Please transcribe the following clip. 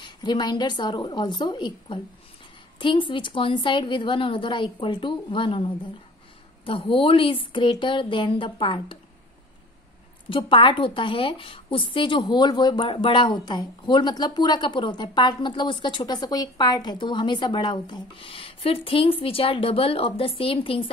Remainders are also equal. Things which coincide with one another are equal to one another. The whole is greater than the part. जो part होता है उससे जो whole वो बड़ा होता है। होल मतलब पूरा का पूरा होता है, पार्ट मतलब उसका छोटा सा कोई एक पार्ट है तो वो हमेशा बड़ा होता है। फिर things which are double of the same things।